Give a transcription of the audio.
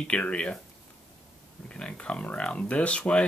Area. We're going to come around this way.